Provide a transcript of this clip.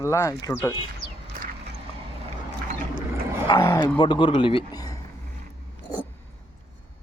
అలా ఇట్లుంటుంది. బొడ్డు గురుగులు ఇవి.